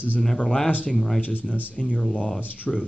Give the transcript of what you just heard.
Is an everlasting righteousness, and your law is truth.